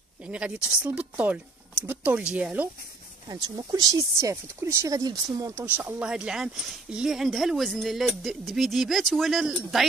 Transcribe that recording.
يعني غادي تفصل بالطول ديالو. هانتوما كلشي يستافد، كلشي غادي يلبس ال manteau ان شاء الله هذا العام، اللي عندها الوزن، لا الدبيديبات ولا الضعيف.